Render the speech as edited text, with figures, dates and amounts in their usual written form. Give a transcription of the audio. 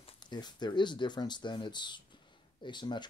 If there is a difference, then it's asymmetrical.